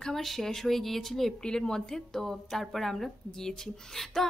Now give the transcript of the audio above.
আমার শেষ হয়ে গিয়েছিল এপ্রিলের মধ্যে, তো তারপর আমরা গিয়েছি। তো।